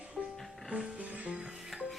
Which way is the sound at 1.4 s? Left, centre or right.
Centre.